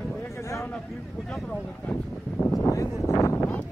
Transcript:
लेके जाओ ना, फिर पूछत रहोगे।